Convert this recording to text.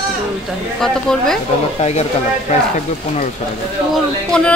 কত পড়বে? এটা হলো tiger colour, price থাকবে 1500 টাকা। 15।